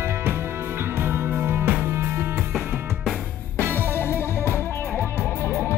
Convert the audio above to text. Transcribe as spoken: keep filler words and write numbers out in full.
(no speech)